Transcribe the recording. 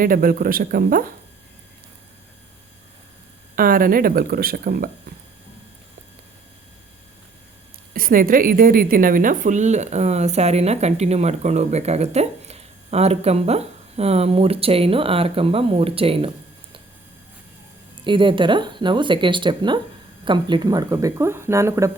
Double crochet ಕಂಬ, ಆರನೇ double crochet ಕಂಬ. ಸ್ನೇಹಿತರೆ, ಇದೇ ರೀತಿ ನಾವಿನ್ನ ಫುಲ್ ಸ್ಯಾರಿನ ಕಂಟಿನ್ಯೂ ಮಾಡ್ಕೊಂಡು ಹೋಗಬೇಕಾಗತ್ತೆ. 6 ಕಂಬ 3 ಚೈನು, 6 ಕಂಬ 3 ಚೈನು, ಇದೇ ಥರ ನಾವು ಸೆಕೆಂಡ್ ಸ್ಟೆಪ್ನ ಕಂಪ್ಲೀಟ್ ಮಾಡ್ಕೋಬೇಕು. ನಾನು ಕೂಡ.